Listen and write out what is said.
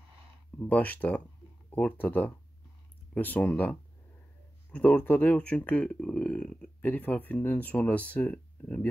Başta, ortada ve sonda. Burada ortada yok çünkü elif harfinden sonrası bir